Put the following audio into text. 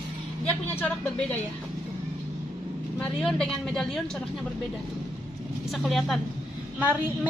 Dia punya corak berbeda ya. Marion dengan medalion coraknya berbeda tuh. Bisa kelihatan.